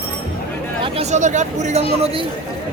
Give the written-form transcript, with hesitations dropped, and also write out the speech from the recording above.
ঢাকা সদরঘাট বুড়িগঙ্গা নদী।